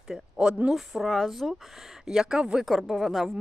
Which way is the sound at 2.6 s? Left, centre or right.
Centre.